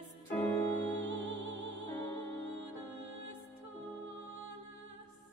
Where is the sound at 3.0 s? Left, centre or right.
Right.